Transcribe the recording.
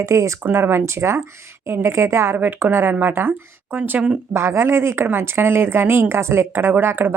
అయితే వేసుకున్నారు మంచిగా. ఎండకైతే ఆరబెట్టుకున్నారనమాట. కొంచెం బాగాలేదు ఇక్కడ, మంచిగానే లేదు కానీ ఇంకా అసలు ఎక్కడ కూడా అక్కడ.